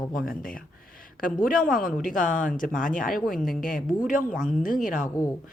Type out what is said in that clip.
보면 돼요. 그러니까 무령왕은 우리가 이제 많이 알고 있는 게 무령왕릉이라고.